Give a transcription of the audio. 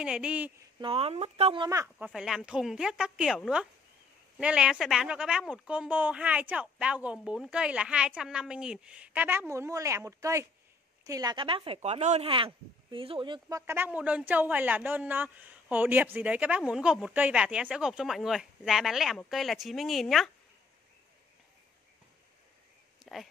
Này đi nó mất công lắm ạ, còn phải làm thùng thiết các kiểu nữa. Nên là em sẽ bán cho các bác một combo 2 chậu bao gồm 4 cây là 250.000. Các bác muốn mua lẻ một cây thì là các bác phải có đơn hàng. Ví dụ như các bác mua đơn trâu hay là đơn hồ điệp gì đấy, các bác muốn gộp một cây vào thì em sẽ gộp cho mọi người. Giá bán lẻ một cây là 90.000 nhá. Đây.